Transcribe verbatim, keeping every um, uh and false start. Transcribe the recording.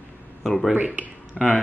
Little break. Break. All right.